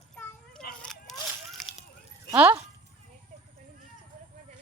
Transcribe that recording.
হ্যাঁ।